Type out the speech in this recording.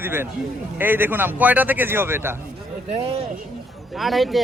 দিবেন। এই দেখুন আম কয়টাতে কেজি হবে এটা? 2.5।